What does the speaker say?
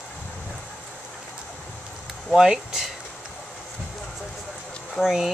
White, green.